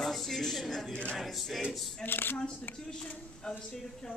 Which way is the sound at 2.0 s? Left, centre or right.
Left.